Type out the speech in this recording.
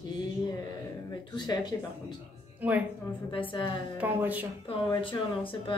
Pied, mais tout se fait à pied par contre. Ouais. On fait pas ça. Pas en voiture. Pas en voiture, non, c'est pas.